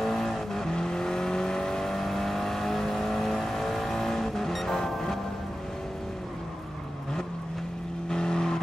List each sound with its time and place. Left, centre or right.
0.0 s vehicle: centre
8.1 s vehicle: centre